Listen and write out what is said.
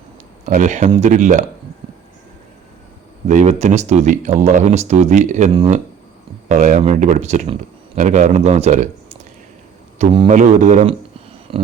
അൽഹംദുലില്ലാ, ദൈവത്തിന് സ്തുതി, അള്ളാഹുവിന് സ്തുതി എന്ന് പറയാൻ വേണ്ടി പഠിപ്പിച്ചിട്ടുണ്ട്. അതിന് കാരണം എന്താണെന്ന് വെച്ചാൽ തുമ്മൽ ഒരുതരം